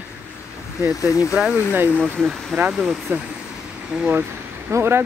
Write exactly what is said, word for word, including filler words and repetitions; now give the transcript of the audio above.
Это неправильно, и можно радоваться. Вот. Ну,